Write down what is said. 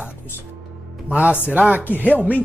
Mas será que realmente